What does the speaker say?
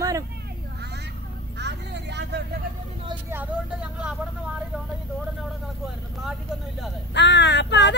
അതുകൊണ്ട് ഞങ്ങൾ അവിടെ നിന്ന് മാറി ഈ തോടിന്റെ അവിടെ കിടക്കുമായിരുന്നു, പ്ലാസ്റ്റിക് ഒന്നും ഇല്ലാതെ. ആ അപ്പൊ.